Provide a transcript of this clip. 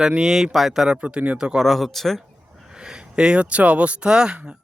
নিয়েই পায়তারা প্রতিনিয়ত করা হচ্ছে। এই হচ্ছে অবস্থা।